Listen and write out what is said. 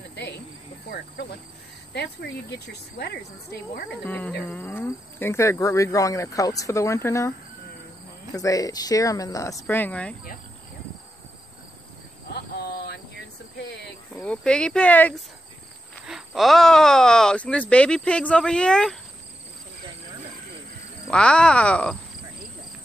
The day before acrylic, that's where you'd get your sweaters and stay warm in the winter. You think they're regrowing their coats for the winter now? Because they shear them in the spring, right? Yep. Yep. Uh-oh, I'm hearing some pigs. Oh, piggy pigs. Oh, you think there's baby pigs over here? Some ginormous pigs. Wow.